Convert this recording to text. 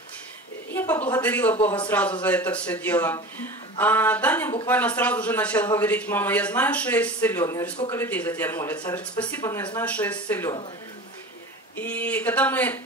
Я поблагодарила Бога сразу за это все дело. А Даня буквально сразу же начал говорить: «Мама, я знаю, что я исцелен». Я говорю: «Сколько людей за тебя молятся?» Говорит: «Спасибо, но я знаю, что я исцелен». И когда мы